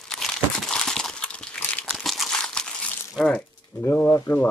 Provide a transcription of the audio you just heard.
All right, good luck, good luck.